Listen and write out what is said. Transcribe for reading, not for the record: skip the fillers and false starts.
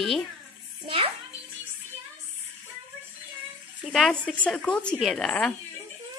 No? You guys look so cool together.